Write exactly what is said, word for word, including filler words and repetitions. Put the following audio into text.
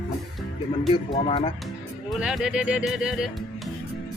เดี๋ยวมันยืดหัวมานะ รู้แล้วเดี๋ยวเดี๋ยวเดี๋ยวเดี๋ยวเดี๋ยวเดี๋ยว